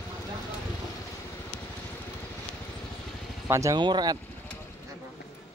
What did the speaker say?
Panjang umur, Ed.